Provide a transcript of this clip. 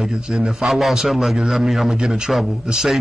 Luggage, and if I lost her luggage, that means I'm gonna get in trouble. The same.